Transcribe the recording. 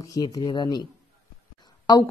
Hiedre Dani. Au.